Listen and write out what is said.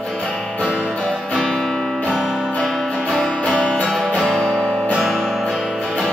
(no speech)